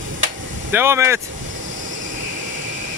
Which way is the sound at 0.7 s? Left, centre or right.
Centre.